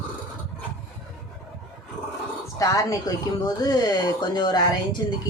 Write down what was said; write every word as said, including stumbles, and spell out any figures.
Star neck வைக்கும்போது கொஞ்சம் ஒரு அரை இன்ச்சு இந்த.